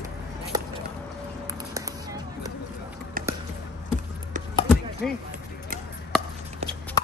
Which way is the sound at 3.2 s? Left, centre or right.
Right.